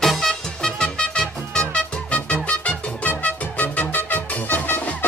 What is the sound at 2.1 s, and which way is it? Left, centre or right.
Music, left.